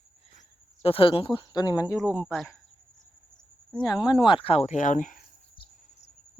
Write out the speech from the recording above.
ตัวเถิงพุ้น ตัวนี้มันอยู่ลุ่มไป มันหยังมานวดเข่าแถวนี่